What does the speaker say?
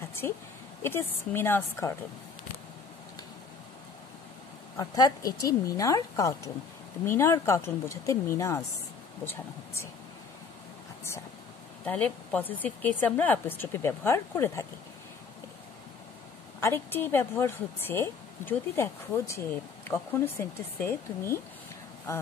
দেখাচ্ছি, It is Mina's cartoon, অর্থাৎ এটি মিনার কার্টুন। মিনার কার্টুন বোঝাতে মিনাস বোঝানো হচ্ছে। আচ্ছা, তাহলে পজেসিভ কেস আমরা অ্যাপোস্ট্রফি ব্যবহার করে থাকি। আরেকটি ব্যবহার হচ্ছে, যদি দেখো যে কখনো সেন্টেন্সে তুমি